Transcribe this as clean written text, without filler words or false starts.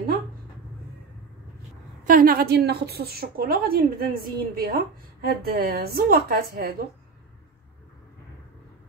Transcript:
هنا فهنا غادي ناخذ صوص الشوكولا وغادي نبدا نزين بها هاد الزواقات هادو.